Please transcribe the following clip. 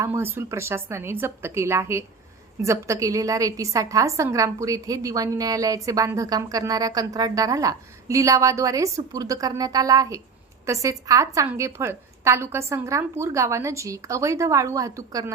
महसूल प्रशासनाने जप्त केला आहे. जप्त केलेला रेतीसाठा संग्रामपूर येथे दिवाणी न्यायालयाचे बांधकाम करणाऱ्या कंत्राटदाराला लिलावाद्वारे सुपूर्द करण्यात आला आहे. तसेच आज चांगेफळ, तालुका संग्रामपूर गावानजीक अवैध वाळू वाहतूक करणाऱ्या.